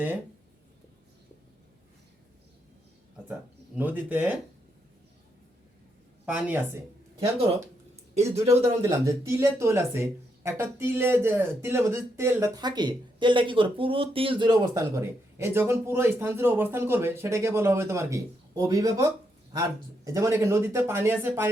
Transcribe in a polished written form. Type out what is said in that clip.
আচ্ছা, নদীতে পানি আছে। খেয়াল করো, এই যে দুটো উদাহরণ দিলাম যে তিলে তৈল আছে, একটা তিলে যে তিলের মধ্যে তেলটা থাকে, তেলটা কি করে পুরো তিল জুড়ে অবস্থান করে। এই যখন পুরো স্থান জুড়ে অবস্থান করবে সেটাকে বলা হবে তোমার কি অভিব্যাপক। আর যেমন এখানে নদীতে পানি আছে, পানি।